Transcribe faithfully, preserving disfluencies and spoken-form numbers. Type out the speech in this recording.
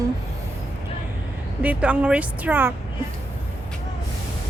Dito ang racetrack.